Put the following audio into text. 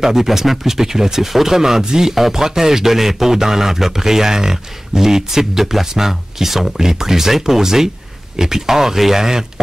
Par des placements plus spéculatifs. Autrement dit, on protège de l'impôt dans l'enveloppe REER les types de placements qui sont les plus imposés, et puis hors REER,